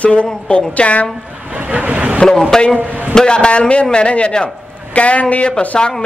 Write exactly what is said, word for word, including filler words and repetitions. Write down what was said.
សួង ពងចាម ភ្នំពេញ ដោយអត់ដែលមានមែនទេញាតិញោម? ការងារប្រសង់។